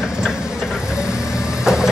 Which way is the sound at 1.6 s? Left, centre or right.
Centre.